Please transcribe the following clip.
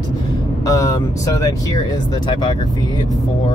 So then here is the typography for